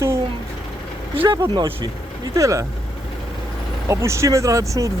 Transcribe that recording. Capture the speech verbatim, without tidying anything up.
Źle podnosi. I tyle. Opuścimy trochę przód w